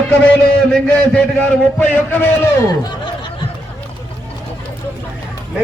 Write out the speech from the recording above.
1,000 లింగయ్య సేటు గారు 31,000.